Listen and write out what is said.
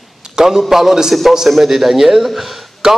Quand nous parlons de 70 semaines de Daniel, quand